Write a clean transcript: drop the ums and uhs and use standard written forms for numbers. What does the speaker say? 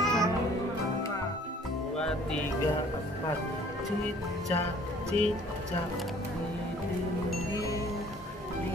2, 3, 4. Cicak, cicak di dinding.